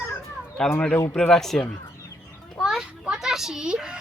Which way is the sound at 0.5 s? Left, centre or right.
Centre.